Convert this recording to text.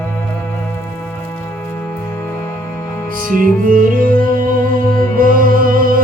Shri Guru.